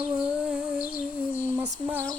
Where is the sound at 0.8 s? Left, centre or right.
Left.